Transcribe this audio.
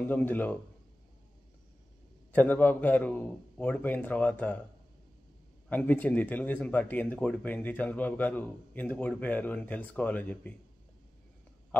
19లో చంద్రబాబు గారు ఓడిపోయిన తర్వాత అనిపించింది, తెలుగుదేశం పార్టీ ఎందుకు ఓడిపోయింది, చంద్రబాబు గారు ఎందుకు ఓడిపోయారు అని తెలుసుకోవాలని చెప్పి.